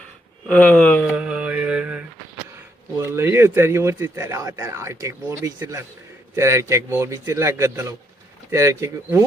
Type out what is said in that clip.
Ay, ay, ay. Vallahi sen yoğurtsun sen. Sen erkek mi olmuşsun lan? Sen erkek mi olmuşsun lan gıdılım? Sen erkek mi?